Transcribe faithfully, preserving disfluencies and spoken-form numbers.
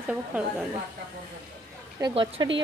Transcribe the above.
ସବୁ ଖେଳୁଛନ୍ତି। ଏ ଗଛ ଟିକେ।